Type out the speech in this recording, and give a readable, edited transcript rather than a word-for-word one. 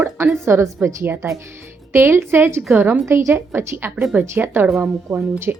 અને સરસ ભજીયા થાય. તેલ સહેજ ગરમ થઈ જાય પછી આપણે ભજીયા તળવા મૂકવાનું છે.